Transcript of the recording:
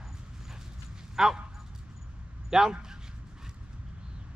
Out. Down.